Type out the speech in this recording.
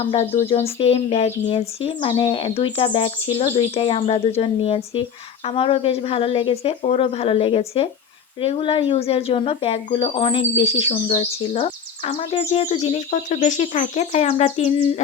আমরা দুজন same bag নিয়েছি, মানে দুইটা ব্যাগ ছিল, দুইটাই আমরা দুজন নিয়েছি। আমারও বেশ ভালো লেগেছে, ওরও ভালো লেগেছে। রেগুলার ইউজের জন্য ব্যাগগুলো অনেক বেশি সুন্দর ছিল। আমাদের যেহেতু জিনিসপত্র বেশি থাকে, তাই আমরা তিন